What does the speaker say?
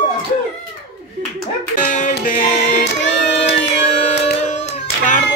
Birthday to you.